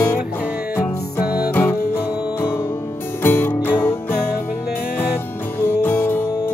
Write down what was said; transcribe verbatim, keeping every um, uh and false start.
Hands I belong. You'll never let me go.